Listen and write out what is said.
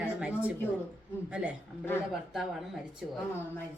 മരിച്ചു പോയത് അല്ലേ? അമ്പിളിയുടെ ഭർത്താവാണ് മരിച്ചു പോയത്.